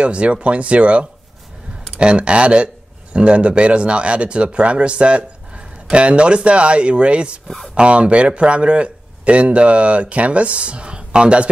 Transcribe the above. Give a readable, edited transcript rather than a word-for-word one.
Of 0.0 and add it. And then the beta is now added to the parameter set. And notice that I erased beta parameter in the canvas. That's